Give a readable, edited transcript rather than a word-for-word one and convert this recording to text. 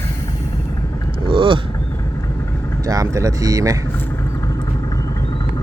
เออ จามแต่ละทีไหม